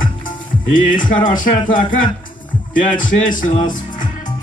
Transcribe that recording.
Есть хорошая атака. 5-6 у нас.